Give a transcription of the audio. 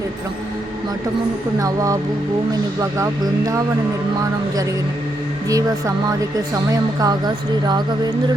క్షేత్రం. మఠమునకు నవాబు భూమినివ్వగా బృందావన నిర్మాణం జరిగెను. జీవ సమాధికి సమయము కాగా శ్రీ రాఘవేంద్రులు.